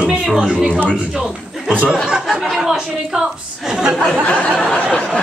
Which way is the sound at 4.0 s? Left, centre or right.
Centre.